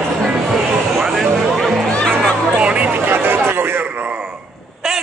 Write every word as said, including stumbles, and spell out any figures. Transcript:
¿Cuál es la política de este gobierno?